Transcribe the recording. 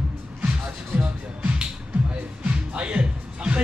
Acıkmıyor abi ya. Hayır. Hayır. Sakın.